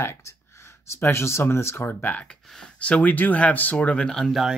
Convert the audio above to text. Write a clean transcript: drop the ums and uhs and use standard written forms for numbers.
Special summon this card back. So we do have sort of an undying.